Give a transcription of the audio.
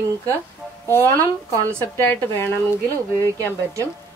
നിങ്ങൾക്ക് ഓണം കോൺസെപ്റ്റായിട്ട് വേണമെങ്കിൽ ഉപയോഗിക്കാൻ പറ്റും.